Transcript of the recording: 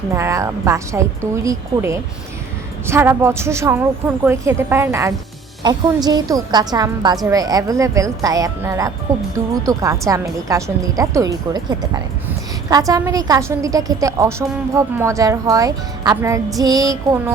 আপনারা বাসায় তৈরি করে সারা বছর সংরক্ষণ করে খেতে পারেন। আর এখন যেহেতু কাঁচা আম বাজারে অ্যাভেলেবেল, তাই আপনারা খুব দ্রুত কাঁচা আমের এই কাসুন্দিটা তৈরি করে খেতে পারেন। কাঁচা আমের এই কাসুন্দিটা খেতে অসম্ভব মজার হয়। আপনার যে কোনো